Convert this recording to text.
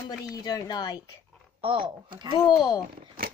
Somebody you don't like. Oh, okay. Raw.